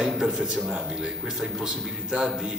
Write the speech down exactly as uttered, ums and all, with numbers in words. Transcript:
Imperfezionabile, questa impossibilità di